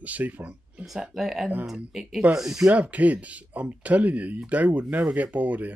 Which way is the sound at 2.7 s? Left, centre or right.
Right.